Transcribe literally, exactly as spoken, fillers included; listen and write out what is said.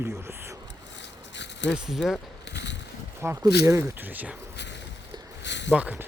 Biliyoruz. Ve size farklı bir yere götüreceğim. Bakın.